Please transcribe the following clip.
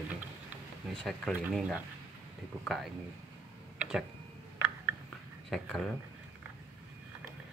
Ini segel ini enggak dibuka, ini cek segel.